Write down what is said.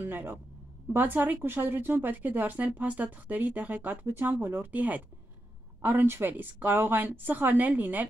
Բացառիկ ուշադրություն պետք է դարձնել փաստաթղթերի տեղեկատվության ոլորտի հետ առնչվելիս, կարող են սխալներ լինել։